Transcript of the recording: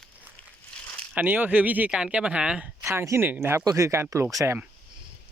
อันนี้ก็คือวิธีการแก้ปัญหาทางที่1นะครับ ก็คือการปลูกแซม